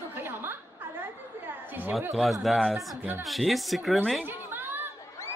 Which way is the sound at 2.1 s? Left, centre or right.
Centre.